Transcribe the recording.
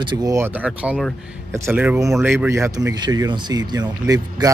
To go a dark color, it's a little bit more labor. You have to make sure you don't see, you know, leave.